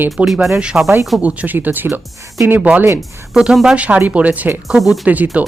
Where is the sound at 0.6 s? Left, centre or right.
Centre.